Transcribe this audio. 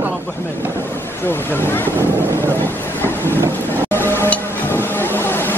أبو حميد شوف.